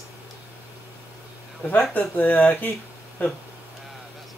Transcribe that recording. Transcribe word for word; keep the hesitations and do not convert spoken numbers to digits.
The fact that they uh, keep... Uh,